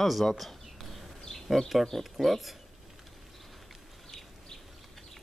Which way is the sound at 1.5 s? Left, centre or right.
Centre.